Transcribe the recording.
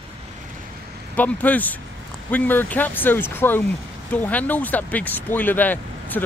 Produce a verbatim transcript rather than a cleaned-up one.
Bumpers, wing mirror caps, those chrome door handles, that big spoiler there to the